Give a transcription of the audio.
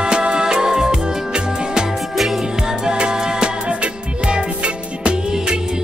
Let's be lovers. Let's be.